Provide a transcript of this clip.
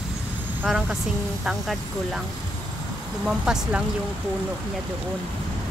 Parang kasing tangkad ko lang. Lumampas lang yung puno niya doon.